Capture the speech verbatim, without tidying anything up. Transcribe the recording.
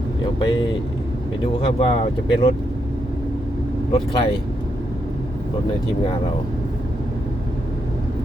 เดี๋ยวไป ไปดูครับว่าจะเป็นรถ รถใคร รถในทีมงานเรา